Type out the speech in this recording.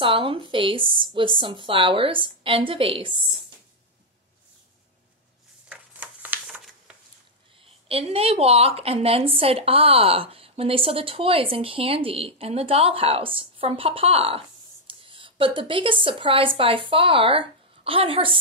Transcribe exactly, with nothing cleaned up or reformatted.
Solemn face with some flowers and a vase. In they walk and then said, ah, when they saw the toys and candy and the dollhouse from Papa. But the biggest surprise by far, on her